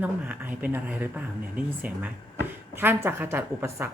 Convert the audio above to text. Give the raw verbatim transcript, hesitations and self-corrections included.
น้องหมาไอเป็นอะไรหรือเปล่าเนี่ยได้ยินเสียงไหม ท่านจะขจัดอุปสรรค